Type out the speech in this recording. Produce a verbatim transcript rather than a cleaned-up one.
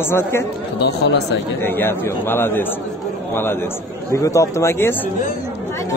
Xizmatga? Xudo xohlasa aka. E, gap yo'q, молодец. Молодец. Льгота optimi akangiz?